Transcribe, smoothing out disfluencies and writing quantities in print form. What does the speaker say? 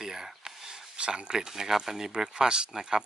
ซียภาษาอังกฤษนะครับ อันนี้ breakfast นะครับ